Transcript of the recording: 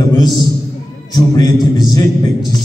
Cumhuriyetimizin bekçisi.